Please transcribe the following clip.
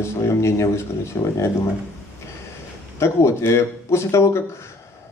Свое мнение высказать сегодня, я думаю. Так вот, после того, как